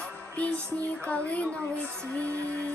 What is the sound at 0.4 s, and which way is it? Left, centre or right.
Music, left.